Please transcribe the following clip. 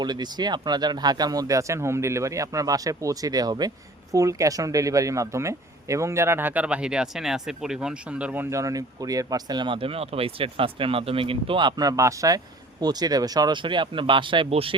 বলে দিচ্ছি, আপনারা যারা ঢাকার মধ্যে আছেন হোম ডেলিভারি আপনার বাসায় পৌঁছে দেওয়া হবে full cash on ডেলিভারির মাধ্যমে। এবং যারা ঢাকার বাইরে আছেন এসে পরিবহন, সুন্দরবন, জননী কুরিয়ার পার্সেলের মাধ্যমে অথবা স্টেড ফাস্টের মাধ্যমে কিন্তু আপনার বাসায় পৌঁছে দেবে। সরাসরি আপনার বাসায় বসে।